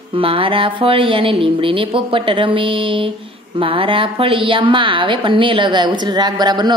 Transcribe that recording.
મારા ફળિયાને લીમડીને પોપટ રમે, મારા ફળિયામાં આવે પણ ને લગાવ્યું છે, રાગ બરાબર ન.